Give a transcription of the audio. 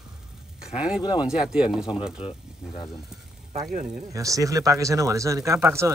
खानेकुरा भन्छ आत्ति हान्ने सम्राट र राजन। पाक्यो भने यहाँ सेफले पाकेको छैन भनेछ अनि कहाँ पाक्छ?